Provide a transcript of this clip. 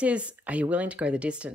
Is, are you willing to go the distance?